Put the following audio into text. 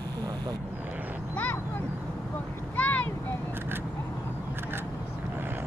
That one goes down a little bit.